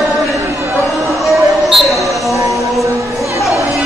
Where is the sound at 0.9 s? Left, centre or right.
Centre.